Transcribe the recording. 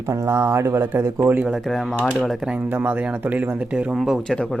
பண்ணலாம். ஆடு வளர்க்குறது, கோழி வளர்க்குறேன், மாடு வளர்க்குறேன், இந்த மாதிரியான தொழில் வந்துட்டு ரொம்ப உச்சத்தை கொடுக்கும்.